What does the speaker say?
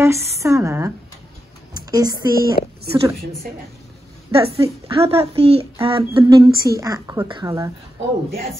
Bestseller is the sort of Egyptian sand. That's the. How about the minty aqua colour? Oh, that's